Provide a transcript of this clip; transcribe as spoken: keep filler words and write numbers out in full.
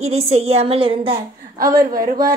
இதை செய்யாமல் இருந்தால் அவர் வருவார்.